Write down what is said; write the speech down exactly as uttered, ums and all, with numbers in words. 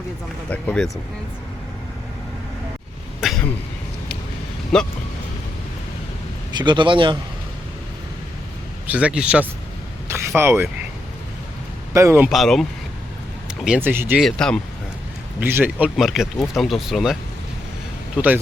Powiedzą tobie, nie? Tak powiedzą. Więc No, przygotowania przez jakiś czas trwały pełną parą. Więcej się dzieje tam, bliżej Old Marketu, w tamtą stronę. Tutaj.